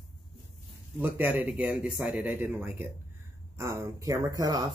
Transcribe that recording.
Looked at it again, decided I didn't like it. Camera cut off.